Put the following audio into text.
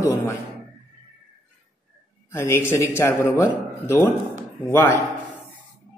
2y आणि x अधिक 4 बरोबर 2y.